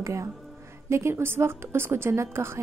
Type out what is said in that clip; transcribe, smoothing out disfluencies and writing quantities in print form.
गया, लेकिन उस वक्त उसको जन्नत का।